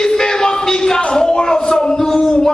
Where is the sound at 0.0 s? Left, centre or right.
Left.